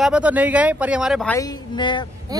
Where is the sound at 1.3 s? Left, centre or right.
Centre.